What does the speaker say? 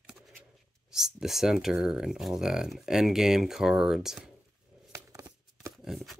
the center and all that. Endgame cards and